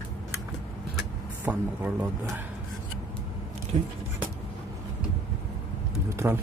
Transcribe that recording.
Fan motor load. Okay. Neutral.